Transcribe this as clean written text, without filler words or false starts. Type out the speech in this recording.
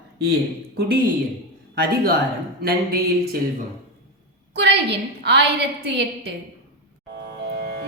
இயல் குடியியல். அதிகாரம் நன்றியில் செல்வம். குறள் எண் 1008.